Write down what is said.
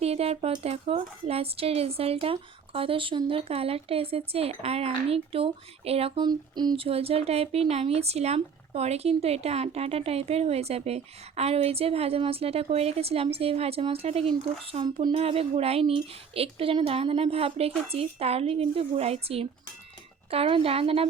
দিয়ে দেওয়ার পর দেখো লাস্টের রেজাল্টটা কত সুন্দর কালারটা এসেছে। আর আমি একটু এরকম ঝোল ঝোল টাইপের নামিয়েছিলাম, পরে কিন্তু এটা আটা আটা টাইপের হয়ে যাবে। আর ওই যে ভাজা মশলাটা করে রেখেছিলাম, সেই ভাজা মশলাটা কিন্তু সম্পূর্ণভাবে গুঁড়াইনি, একটু যেন দানা দানা ভাব রেখেছি, তাহলে কিন্তু গুঁড়াইছি, কারণ দানা দানা।